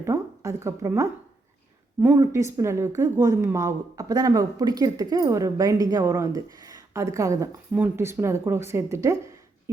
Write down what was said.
அதுக்கப்புறமா 3 டீஸ்பூன் அளவுக்கு கோதுமை மாவு. அப்போ தான் நம்ம பிடிக்கிறதுக்கு ஒரு பைண்டிங்காக வரும் அது. அதுக்காக தான் 3 டீஸ்பூன் அது கூட சேர்த்துட்டு.